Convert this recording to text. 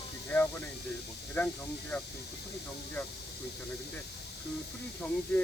그 대학원에 이제 뭐 계량 경제학도 있고 수리 경제학도 있잖아요. 근데 그 수리 경제.